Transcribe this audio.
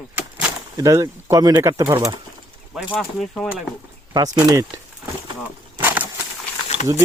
এটা ক মিনিটে কাটতে পারবা? ভাই 5 মিনিট সময় লাগবে। 5 মিনিট। হ্যাঁ। যদি।